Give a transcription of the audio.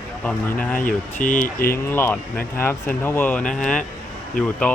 ตอนนี้นะฮะอยู่ที่Inglot นะครับเซ็นทรัลเวิลด์นะฮะ อยู่ต